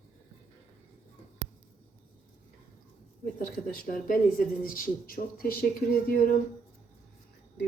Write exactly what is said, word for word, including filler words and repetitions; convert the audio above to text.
Evet arkadaşlar, ben izlediğiniz için çok teşekkür ediyorum.